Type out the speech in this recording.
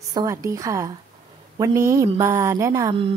สวัสดีค่ะ วันนี้มาแนะนำ